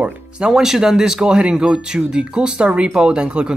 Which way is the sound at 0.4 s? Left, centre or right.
Centre.